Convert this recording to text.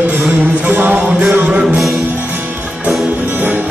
Blues, come on, get with me.